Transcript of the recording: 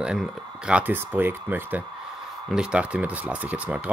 Ein gratis Projekt möchte. Und ich dachte mir, das lasse ich jetzt mal drauf.